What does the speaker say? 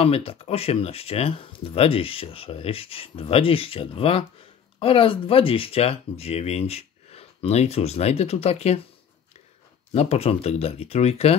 Mamy tak 18, 26, 22 oraz 29. No i cóż, znajdę tu takie. Na początek dali trójkę.